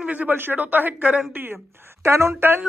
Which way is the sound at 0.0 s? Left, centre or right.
Right.